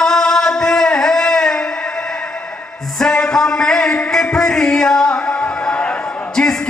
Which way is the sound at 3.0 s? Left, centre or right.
Centre.